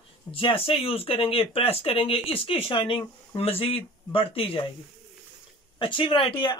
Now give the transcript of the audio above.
जैसे यूज करेंगे, प्रेस करेंगे, इसकी शाइनिंग मजीद बढ़ती जाएगी। अच्छी वैरायटी है।